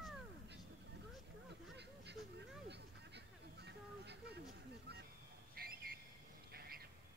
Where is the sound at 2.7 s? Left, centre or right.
Right.